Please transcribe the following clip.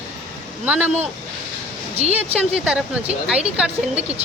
మనము జిహెచ్ఎంసీ తరఫు నుంచి ఐడి కార్డ్స్ ఎందుకు ఇచ్చి?